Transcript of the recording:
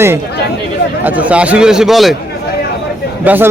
আচ্ছা, 80-82 বলে। বেচা।